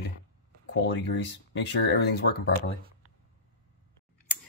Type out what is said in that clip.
Quality grease. Make sure everything's working properly.